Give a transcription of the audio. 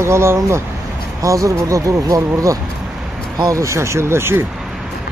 Qaqalarım da hazır burada durublar, burada hazır şəkildə ki.